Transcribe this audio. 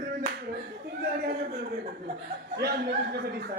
तुमच्यासाठी 100 रुपये. या तुमच्यासाठी.